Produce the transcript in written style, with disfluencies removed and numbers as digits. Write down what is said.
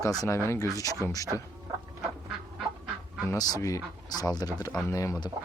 Kalsın hayvanın gözü çıkıyormuştu. Bu nasıl bir saldırıdır anlayamadım.